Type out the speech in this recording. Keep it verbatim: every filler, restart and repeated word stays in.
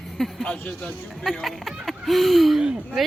A že zadziubią.